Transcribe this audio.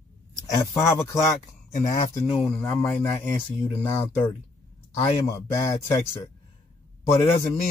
at 5 o'clock in the afternoon and I might not answer you to 9:30. I am a bad texter, but it doesn't mean